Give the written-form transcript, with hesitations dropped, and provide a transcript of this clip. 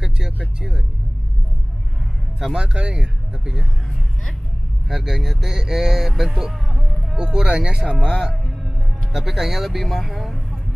Kecil-kecil lagi. Sama kali ya, tapinya. Harganya teh bentuk ukurannya sama, tapi kayaknya lebih mahal.